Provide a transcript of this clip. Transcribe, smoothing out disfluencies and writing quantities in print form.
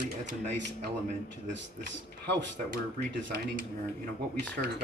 Adds a nice element to this house that we're redesigning here. You know, what we started